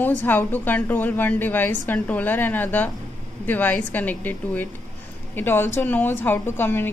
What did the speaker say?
Knows how to control one device controller and other device connected to it. It also knows how to communicate.